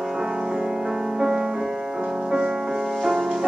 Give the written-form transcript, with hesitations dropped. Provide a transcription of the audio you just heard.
(no speech)